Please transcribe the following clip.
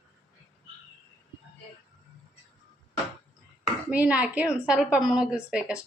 ಮೀನು ಹಾಕಿ ಒಂದು ಸ್ವಲ್ಪ ಮುಳುಗಿಸ್ಬೇಕಷ್ಟೆ.